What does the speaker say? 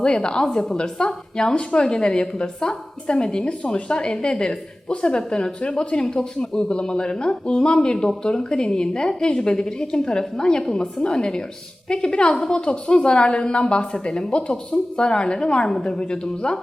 Ya da az yapılırsa, yanlış bölgelere yapılırsa istemediğimiz sonuçlar elde ederiz. Bu sebepten ötürü botulinum toksin uygulamalarını uzman bir doktorun kliniğinde tecrübeli bir hekim tarafından yapılmasını öneriyoruz. Peki biraz da botoksun zararlarından bahsedelim. Botoksun zararları var mıdır vücudumuza?